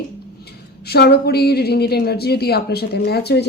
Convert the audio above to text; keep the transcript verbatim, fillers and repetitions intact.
সর্বোপরি রিডিংয়ের এনার্জি যদি আপনার সাথে ম্যাচ হয়ে।